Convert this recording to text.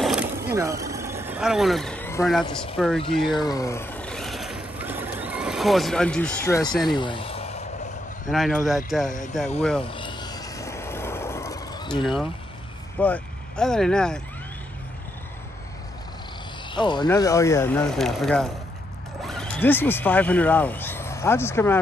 You know, I don't want to burn out the spur gear or cause it undue stress anyway. And I know that that will, you know. But other than that, oh yeah, another thing I forgot. This was $500. I'll just come out.